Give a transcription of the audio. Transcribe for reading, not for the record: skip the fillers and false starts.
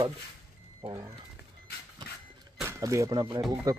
और अभी अपने अपने रूम पे।